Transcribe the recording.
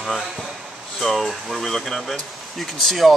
Alright, so what are we looking at, Ben? You can see all